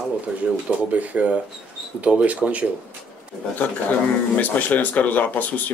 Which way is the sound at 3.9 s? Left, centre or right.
Left.